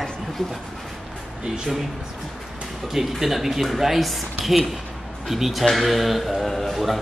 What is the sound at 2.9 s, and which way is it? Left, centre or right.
A man's voice, centre.